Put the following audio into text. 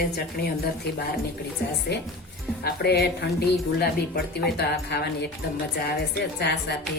ચટણી અંદરથી બહાર નીકળી જશે. આપણે ઠંડી ગુલાબી પડતી હોય તો આ ખાવાની એકદમ મજા આવે છે ચા સાથે.